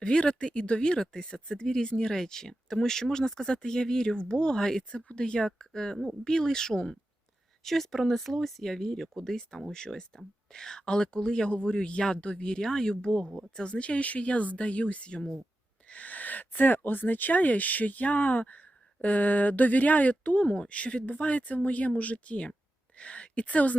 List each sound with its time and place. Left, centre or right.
0.0 s speech: left
4.8 s speech: left
7.6 s speech: centre; by 15.3 s left
15.9 s speech: left